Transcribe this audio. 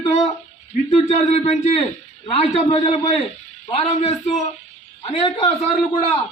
విద్యుత్ ఛార్జీలు పెంచి రాష్ట్ర ప్రజలపై భారం వేస్తూ అనేక సార్లు కూడా.